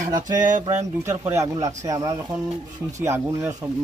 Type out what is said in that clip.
রাত্রে প্রায় 2টার পরে আগুন লাগছে। আমরা যখন শুনছি আগুনের।